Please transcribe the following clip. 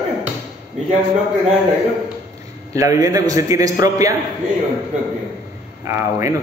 Me llamo López Nada, ¿no? ¿La vivienda que usted tiene es propia? Sí, propia. Ah, bueno.